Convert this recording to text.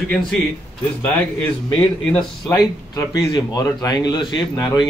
You can see this bag is made in a slight trapezium or a triangular shape, narrowing.